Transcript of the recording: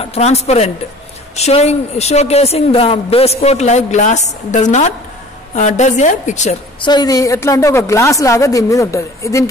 Transparent, showcasing the base coat like glass does not does a picture. So ఇది ఎట్లా అంటే ఒక glass లాగా దీని మీద ఉంటుంది. దీనికి.